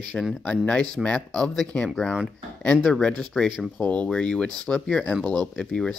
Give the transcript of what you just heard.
A nice map of the campground, and the registration pole where you would slip your envelope if you were